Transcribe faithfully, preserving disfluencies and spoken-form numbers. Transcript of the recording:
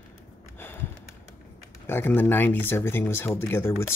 Back in the nineties, everything was held together with